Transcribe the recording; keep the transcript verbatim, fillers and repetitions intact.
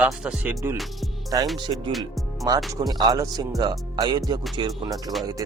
కాస్త schedule time schedule మార్చుకొని ఆలస్యంగా అయోధ్యకు చేరుకున్నట్లుగా అయితే.